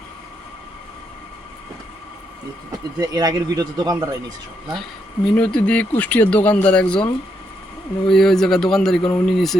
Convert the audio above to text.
এর আগের ভিডিওতে দোকানদাররাই নিয়েছে সব না? মিনতি দিয়ে কুষ্টিয়ার দোকানদার একজন, ওই জায়গায় দোকানদারি করে, উনি নিচে।